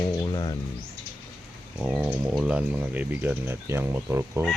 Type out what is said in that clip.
Umuulan. Oo, umuulan mga kaibigan, at yung motor ko.